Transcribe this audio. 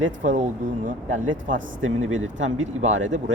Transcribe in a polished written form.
LED far olduğunu, yani LED far sistemini belirten bir ibare de buraya.